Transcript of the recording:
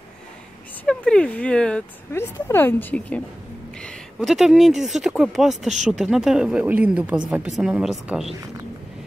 Всем привет! В ресторанчике. Вот это мне интересно, что такое паста шутер? Надо Линду позвать, пусть она нам расскажет.